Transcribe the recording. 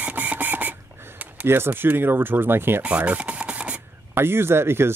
Yes, I'm shooting it over towards my campfire. I use that because